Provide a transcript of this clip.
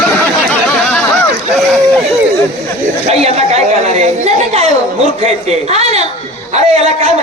काही यांना काय करणार आहे? नाही तर काय हो? मूर्ख आहेत ते. हा ना. अरे, याला काय?